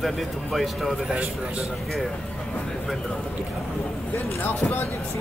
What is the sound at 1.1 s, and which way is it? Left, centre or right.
Speech, right.